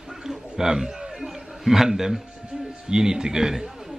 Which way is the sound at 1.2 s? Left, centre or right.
Centre.